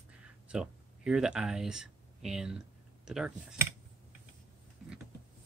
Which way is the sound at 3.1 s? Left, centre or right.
Centre.